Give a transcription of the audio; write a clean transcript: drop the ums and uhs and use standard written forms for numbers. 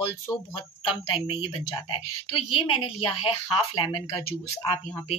Also बहुत कम time में ये बन जाता है। तो ये मैंने लिया है हाफ लेमन का जूस। आप यहाँ पे